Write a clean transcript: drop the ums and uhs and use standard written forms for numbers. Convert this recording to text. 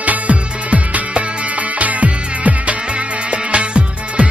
(no speech)